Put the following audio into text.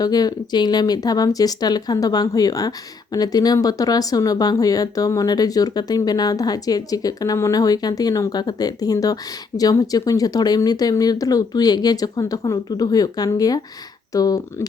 ᱜᱮ ᱪᱮᱫ ᱤᱧ ᱞᱟᱹᱭᱟ, ᱢᱤᱫ ᱫᱷᱟᱣ ᱵᱟᱢ ᱪᱮᱥᱴᱟ ᱞᱮᱠᱷᱟᱱ ᱫᱚ ᱵᱟᱝ ᱦᱩᱭᱩᱜᱼᱟ᱾ ᱢᱟᱱᱮ ᱛᱤᱱᱟᱹᱜ ᱮᱢ ᱵᱚᱛᱚᱨᱚᱜᱼᱟ ᱥᱮ ᱩᱱᱟᱹᱜ ᱵᱟᱝ ᱦᱩᱭᱩᱜᱼᱟ᱾ ᱛᱚ ᱢᱚᱱᱮᱨᱮ ᱡᱳᱨ ᱠᱟᱛᱮᱧ ᱵᱮᱱᱟᱣ ᱮᱫᱟ ᱦᱟᱸᱜ, ᱪᱮᱫ ᱪᱤᱠᱟᱹᱜ ᱠᱟᱱᱟ, ᱢᱚᱱᱮ ᱦᱩᱭ ᱠᱟᱱ ᱛᱤᱧᱟᱹ ᱱᱚᱝᱠᱟ ᱠᱟᱛᱮ ᱛᱮᱦᱮᱧ ᱫᱚ ᱡᱚᱢ ᱦᱚᱪᱚ ᱠᱚᱣᱟᱧ ᱡᱷᱚᱛᱚ ᱦᱚᱲ᱾ ᱮᱢᱱᱤ ᱛᱚ ᱮᱢᱱᱤ ᱨᱮᱫᱚ ᱞᱮ ᱩᱛᱩᱭᱮᱫ ᱜᱮᱭᱟ, ᱡᱚᱠᱷᱚᱱ ᱛᱚᱠᱷᱚᱱ ᱩᱛᱩ ᱫᱚ ᱦᱩᱭᱩᱜ ᱠᱟᱱ ᱜᱮᱭᱟ᱾ ᱛᱚ᱾